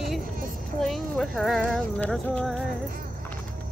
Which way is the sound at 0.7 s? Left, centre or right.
Centre.